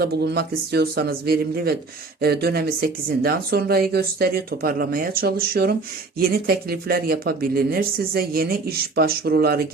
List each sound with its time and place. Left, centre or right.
0.0 s speech: right